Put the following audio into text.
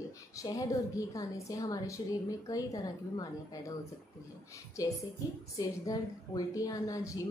शहद और घी खाने से हमारे शरीर में कई तरह की बीमारियां पैदा हो सकती हैं, जैसे कि सिर दर्द, उल्टी आना, जी।